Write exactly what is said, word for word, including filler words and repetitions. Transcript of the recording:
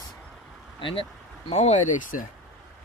Eine Mauereidechse.